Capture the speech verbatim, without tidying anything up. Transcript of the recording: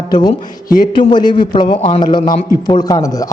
മാറ്റവും ഏറ്റവും വലിയ വിപ്ലവം ആണല്ലോ നാം ഇപ്പോൾ കാണുന്നത്.